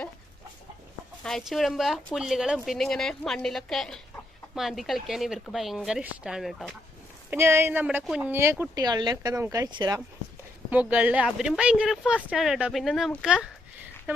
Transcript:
അഴിച്ചു വിടുമ്പോൾ പുല്ലുകളും പിന്നെ ഇങ്ങനെ മണ്ണിലൊക്കെ മാന്തി കളിക്കാൻ ഇവർക്ക് ഭയങ്കര ഇഷ്ടമാണ് കേട്ടോ. അപ്പം ഞാൻ നമ്മുടെ കുഞ്ഞ് കുട്ടികളിലൊക്കെ നമുക്ക് അഴിച്ചിടാം മുകളിൽ. അവരും ഭയങ്കര ഫാസ്റ്റാണ് കേട്ടോ. പിന്നെ നമുക്ക്.